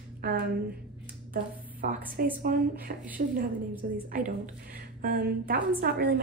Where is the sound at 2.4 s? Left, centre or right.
Right.